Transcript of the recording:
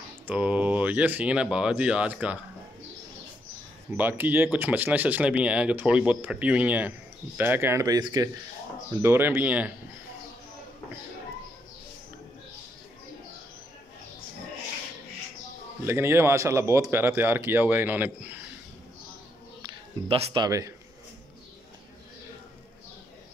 तो ये सीन है बाबा जी आज का। बाकी ये कुछ मछलें शछलें भी हैं जो थोड़ी बहुत फटी हुई हैं, बैक एंड पे इसके डोरें भी हैं। लेकिन ये माशाल्लाह बहुत प्यारा तैयार किया हुआ है इन्होंने 10 तावे।